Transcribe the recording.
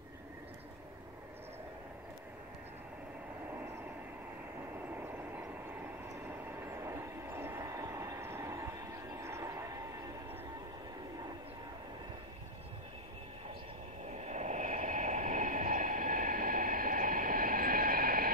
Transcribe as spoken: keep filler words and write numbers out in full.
(no speech)